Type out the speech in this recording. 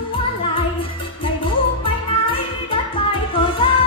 หัวไหลไม่รู้ไปไหนเดินไปก็ได้